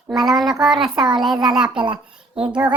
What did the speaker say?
मला नको रस्ता लय झाले आपल्याला. हे दोघं.